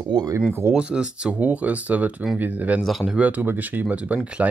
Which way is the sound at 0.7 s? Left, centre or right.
Centre.